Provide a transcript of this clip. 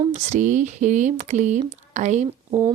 శ్రీ హ్రీం క్లీం ఐం ఓం.